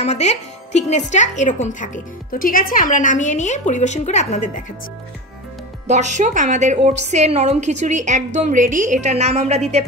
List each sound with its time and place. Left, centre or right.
0.0 s a woman's voice: centre
5.9 s a woman's voice: right